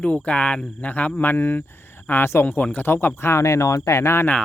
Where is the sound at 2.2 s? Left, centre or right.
Left.